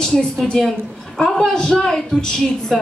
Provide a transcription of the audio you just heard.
Студент, обожает учиться.